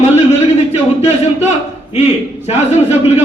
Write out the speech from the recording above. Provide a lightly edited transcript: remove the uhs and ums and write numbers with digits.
మళ్ళీ వెలుగునిచ్చే ఉద్దేశంతో ఈ శాసనసభ్యులుగా.